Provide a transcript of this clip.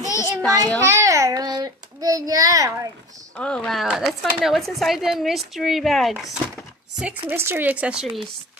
In my hair, the yards. Oh wow! Let's find out what's inside the mystery bags. 6 mystery accessories.